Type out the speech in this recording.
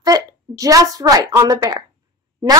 fit just right on the bear. Now.